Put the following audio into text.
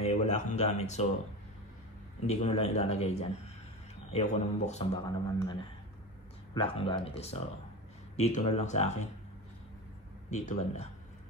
Eh, wala akong gamit, so hindi ko na lang ilalagay dyan. Ayoko naman buksan, baka naman ano, wala akong gamit eh. So dito na lang sa akin. Dito banda.